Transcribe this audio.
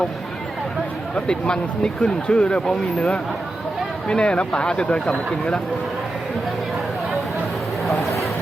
แล้วติดมันนี่ขึ้นชื่อด้วยเพราะมีเนื้อ ไม่แน่นะป๋าอาจจะเดินกลับมากินก็ได้